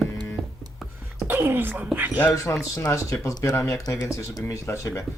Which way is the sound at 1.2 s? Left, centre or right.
Right.